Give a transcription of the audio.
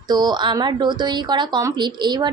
তো আমার ডো তৈরি করা কমপ্লিট। এইবার।